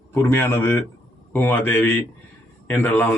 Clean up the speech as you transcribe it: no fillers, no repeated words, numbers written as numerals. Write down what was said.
பொறுமையானது பூமாதேவி என்றெல்லாம்.